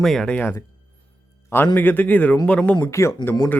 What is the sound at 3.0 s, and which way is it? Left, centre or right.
Speech, left.